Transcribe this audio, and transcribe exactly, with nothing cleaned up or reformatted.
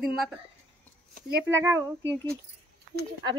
दिन मत लेप लगाओ क्योंकि अभी।